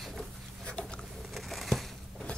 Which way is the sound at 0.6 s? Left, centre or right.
Centre.